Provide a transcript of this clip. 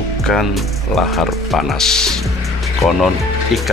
Bukan lahar panas. Konon ikan.